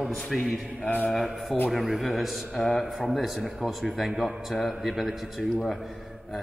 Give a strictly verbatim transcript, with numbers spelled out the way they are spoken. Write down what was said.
The speed uh, forward and reverse uh, from this, and of course we've then got uh, the ability to uh, uh,